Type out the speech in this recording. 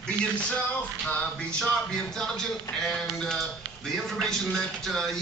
Be yourself, be sharp, be intelligent, and the information that